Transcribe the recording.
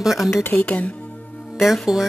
Undertaken. Therefore,